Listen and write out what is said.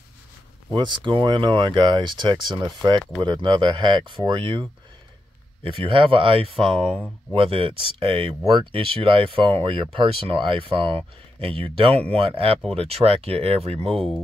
What's going on, guys? Tex in Effect with another hack for you. If you have an iPhone, whether it's a work-issued iPhone or your personal iPhone, and you don't want Apple to track your every move,